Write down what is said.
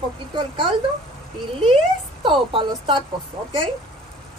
Poquito el caldo y listo para los tacos, ¿ok?